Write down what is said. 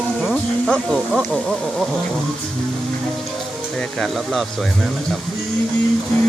โอ้โอ้โอ้โอ้โอ้โอ้โอ้โอ้โอ้ บรรยากาศรอบๆสวยมากนะครับ